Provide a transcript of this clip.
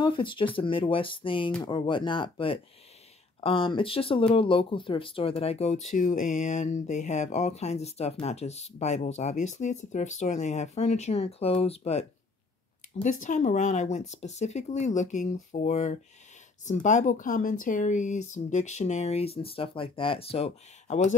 Know if it's just a Midwest thing or whatnot, but it's just a little local thrift store that I go to, and they have all kinds of stuff, not just Bibles. Obviously, it's a thrift store and they have furniture and clothes, but this time around I went specifically looking for some Bible commentaries, some dictionaries, and stuff like that. So I was